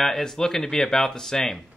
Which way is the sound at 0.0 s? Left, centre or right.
Centre.